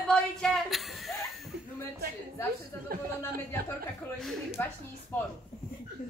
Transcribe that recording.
Boicie? Numer 3. Zawsze zadowolona mediatorka kolonijnych waśni i sporów.